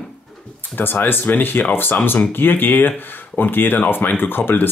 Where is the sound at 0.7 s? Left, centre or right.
Left.